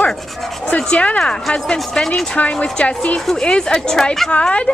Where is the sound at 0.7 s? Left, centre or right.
Left.